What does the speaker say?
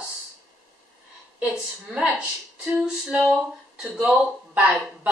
It's much too slow to go by.